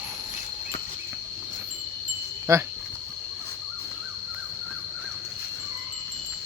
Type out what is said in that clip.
ฮะ